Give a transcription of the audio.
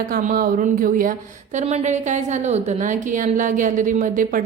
कामं आवरून घेऊया. तर मंडळी, काय झालं होतं ना की यांना गॅलरीमध्ये.